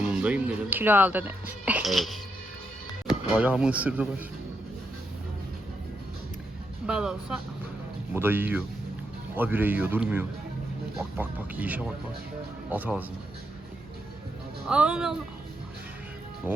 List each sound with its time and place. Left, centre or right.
0.1 s speech: centre
6.8 s speech: centre
14.7 s speech: centre